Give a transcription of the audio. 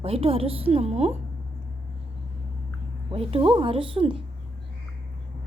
White అరుస్తుందమ్ము, white అరుస్తుంది.